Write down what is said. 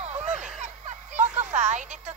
Un momento. Poco fa hai detto